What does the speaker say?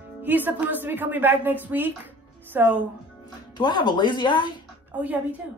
He's supposed to be coming back next week, so. Do I have a lazy eye? Oh yeah, me too.